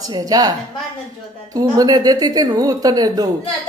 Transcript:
છે, જા. તું મને દેતી હતી ને હું તને દઉં.